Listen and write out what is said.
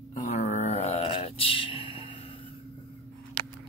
All right.